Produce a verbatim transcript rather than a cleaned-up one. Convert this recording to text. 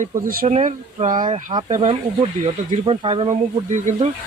এই পজিশনের প্রায় half M M উপর দিয়ে, অর্থাৎ zero point five M M উপর দিয়ে কিন্তু।